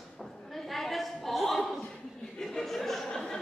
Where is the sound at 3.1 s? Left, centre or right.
Centre.